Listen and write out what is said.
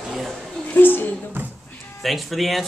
Yeah. Thanks for the answer.